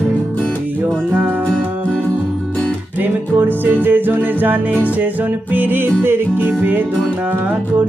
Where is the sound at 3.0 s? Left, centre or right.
Right.